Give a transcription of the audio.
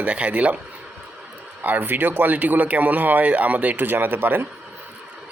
দেখাই দিলাম। আর ভিডিও কোয়ালিটিগুলো কেমন হয় আমাদের একটু জানাতে পারেন।